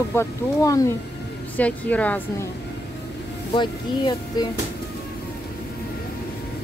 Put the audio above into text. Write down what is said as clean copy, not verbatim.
Батоны всякие разные, багеты.